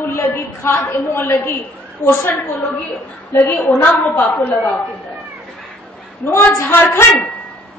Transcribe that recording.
लगी, खाद एमोग लगी, पोषण को लगी ओना हो बाको लगाव केदा। नोआ झारखंड।